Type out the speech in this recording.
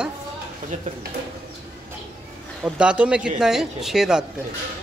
75। और दांतों में कितना है? 6 दांत पे।